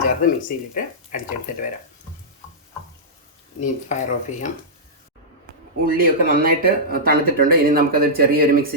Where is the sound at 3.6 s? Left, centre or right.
Left.